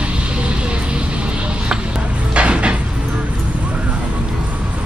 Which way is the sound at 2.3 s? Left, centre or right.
Right.